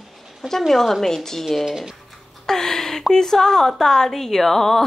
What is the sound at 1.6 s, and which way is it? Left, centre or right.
Speech, centre.